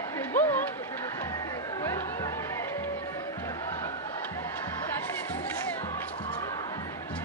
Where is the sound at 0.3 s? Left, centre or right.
Centre.